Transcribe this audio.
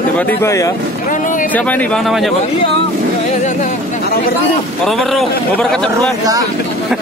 Tiba-tiba ya. Siapa ini Bang namanya Bang? Ora weruh, oper keceplosan.